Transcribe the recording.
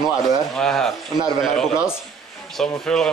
Nå er du her. Nå er jeg her. Og nervene er på plass? Sommerfugler.